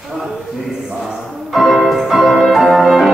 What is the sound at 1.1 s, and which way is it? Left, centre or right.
Music, centre.